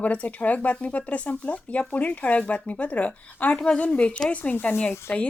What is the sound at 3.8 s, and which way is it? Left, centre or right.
Speech, left.